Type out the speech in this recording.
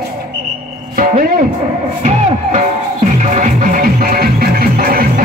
Ready?